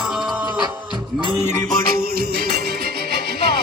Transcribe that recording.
ನೀರಿವಳು.